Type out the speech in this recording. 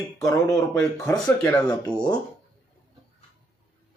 करोडो रुपये खर्च केला जातो.